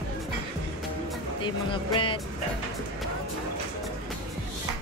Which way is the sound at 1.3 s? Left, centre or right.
Centre.